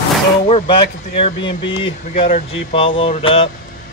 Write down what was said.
So we're back at the Airbnb. We got our Jeep all loaded up.